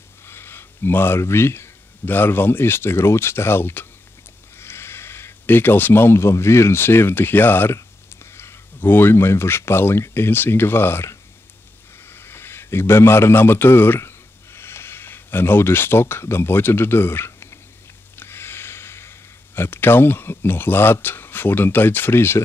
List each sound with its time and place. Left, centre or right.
0.3 s a man's voice: left